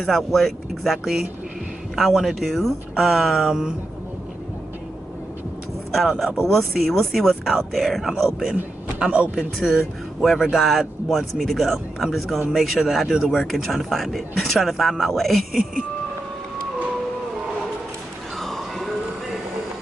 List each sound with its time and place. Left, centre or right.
0.0 s speech: centre
5.9 s speech: centre
9.0 s a man's voice: right
9.6 s speech: centre
18.4 s a sound: centre